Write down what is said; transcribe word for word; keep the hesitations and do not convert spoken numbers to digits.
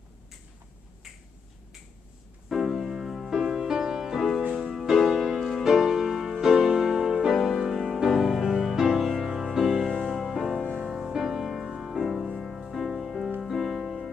(no speech)